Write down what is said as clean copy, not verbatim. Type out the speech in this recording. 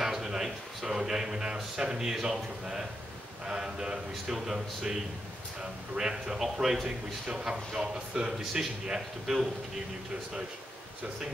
2008, so again we're now 7 years on from there, and we still don't see a reactor operating. We still haven't got a firm decision yet to build a new nuclear station. So things